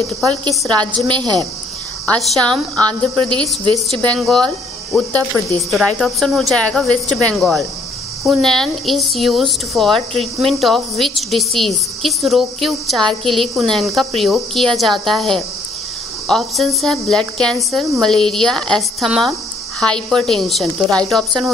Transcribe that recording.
क्षेत्रफल किस राज्य में है? आसाम, आंध्र प्रदेश, वेस्ट बंगाल, उत्तर प्रदेश। तो राइट ऑप्शन हो जाएगा West Bengal. Quinine is used for treatment of which disease? किस रोग के उपचार के लिए कुनैन का प्रयोग किया जाता है? ऑप्शंस है blood cancer, malaria, asthma, hypertension. तो राइट ऑप्शन हो